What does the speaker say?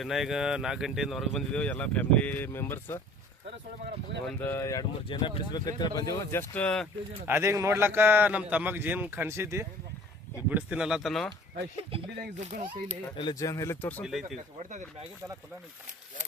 ಇನ್ನ ಈಗ 4 ಗಂಟೆಯಿಂದ ಹೊರಗೆ ಬಂದಿದ್ದೇವೆ. ಎಲ್ಲ ಫ್ಯಾಮಿಲಿ ಮೆಂಬರ್ಸ್ ಒಂದು ಎರಡು ಮೂರು ಜನ ಬಿಡಿಸ್ಬೇಕಂತ ಬಂದೆವು. ಜಸ್ಟ್ ಅದೇ ಹಿಂಗೆ ನೋಡ್ಲಕ್ಕ ನಮ್ಮ ತಮ್ಮಗ್ ಜೇನ್ ಕಾಣಿಸೈತಿ. ಈಗ ಬಿಡಿಸ್ತೀನಲ್ಲ ತನ. ಎಲ್ಲ ಜೇನ್ ಎಲ್ಲಿ ತೋರ್ಸು. ಇಲ್ಲ ಐತಿ ಈಗ.